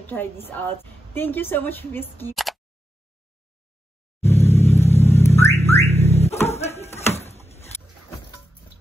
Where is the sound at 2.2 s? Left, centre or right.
Centre.